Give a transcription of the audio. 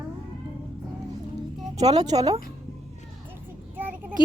চলো চলো।